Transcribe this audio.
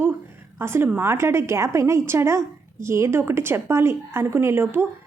అసలు మాట్లాడే గ్యాప్ అయినా ఇచ్చాడా? ఏదో ఒకటి చెప్పాలి అనుకునేలోపు.